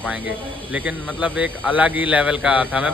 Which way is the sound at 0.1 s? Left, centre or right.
Centre.